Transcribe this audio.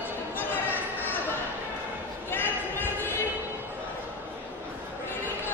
Madarász Ábel, Jerc Megyei.